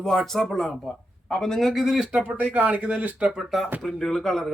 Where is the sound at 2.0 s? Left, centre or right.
Right.